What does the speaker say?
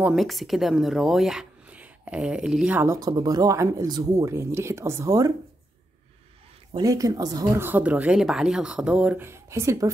Mix كده من الروايح اللي ليها علاقة ببراعم الزهور، يعني ريحه أزهار ولكن أزهار خضراء غالب عليها الخضار، تحسي.